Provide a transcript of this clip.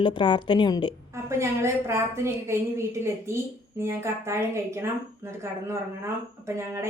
പ്രാർത്ഥനയുണ്ട്. അപ്പം ഞങ്ങൾ പ്രാർത്ഥനയൊക്കെ കഴിഞ്ഞ് വീട്ടിലെത്തി. ഇനി ഞങ്ങൾക്ക് അത്താഴം കഴിക്കണം, എന്നിട്ട് കടന്നുറങ്ങണം. അപ്പം ഞങ്ങളുടെ